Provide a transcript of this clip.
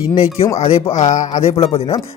இன்றைக்கும் அதே போல் பார்த்தீங்கன்னா.